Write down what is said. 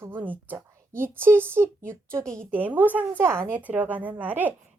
부분 있죠. 이 76쪽의 이 네모 상자 안에 들어가는 말을